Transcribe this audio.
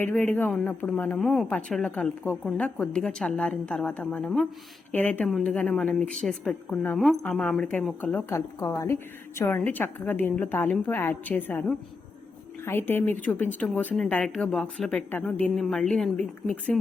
వేడివేడిగా ఉన్నప్పుడు మనము పచ్చడిలో కలుపుకోకుండా కొద్దిగా చల్లారిన తర్వాత మనము ఏదైతే ముందుగానే మనం మిక్స్ చేసి పెట్టుకున్నామో ఆ మామిడికాయ ముక్కల్లో కలుపుకోవాలి. చూడండి, చక్కగా దీంట్లో తాలింపు యాడ్ చేశాను. అయితే మీకు చూపించడం కోసం నేను డైరెక్ట్గా బాక్స్లో పెట్టాను. దీన్ని మళ్ళీ నేను మిక్సింగ్